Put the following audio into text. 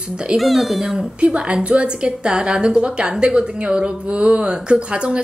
이거는 그냥 피부 안 좋아지겠다라는 거밖에 안 되거든요, 여러분. 그 과정에서.